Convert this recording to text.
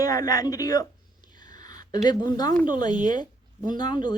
Değerlendiriyor. Ve bundan dolayı.